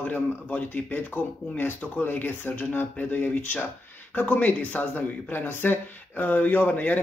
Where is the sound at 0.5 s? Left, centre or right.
Left.